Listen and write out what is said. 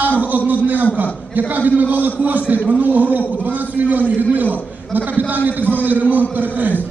Однодневка, яка відмивала кошти минулого року, 12 мільйонів відмила на капітальний так званий ремонт перехресть.